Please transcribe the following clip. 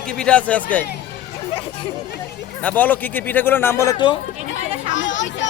কি পিঠা আছে আজকে? না বলো, কি কি পিঠাগুলোর নাম বলো একটু। এটা হলো শামুক পিঠা।